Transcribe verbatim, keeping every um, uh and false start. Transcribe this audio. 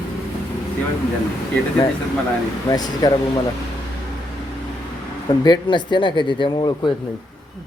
सेवा त्यांना स्टेटस दिसत मला आणि. मेसेज करा बघ मला, पण भेट नसते ना कधी, त्यामुळे ओळखू येत नाही.